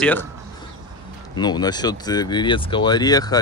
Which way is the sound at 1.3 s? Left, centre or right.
Centre.